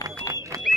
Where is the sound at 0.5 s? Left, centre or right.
Right.